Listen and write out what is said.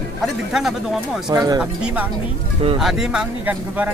Aro dingtangnaba donga mo, skang ambi ma·angni, ade ma·angni gangiparang.